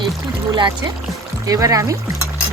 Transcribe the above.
একটু ঝোল আছে। এবারে আমি